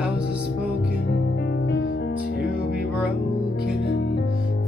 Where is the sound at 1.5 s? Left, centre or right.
Left.